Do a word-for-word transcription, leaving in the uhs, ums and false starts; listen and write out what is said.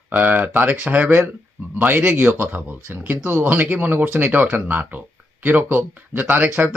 তারেক সাহেবের বাইরে গিয়েও কথা বলছেন, কিন্তু অনেকেই মনে করছেন এটাও একটা নাটক। কিরকম যে তারেক সাহেব।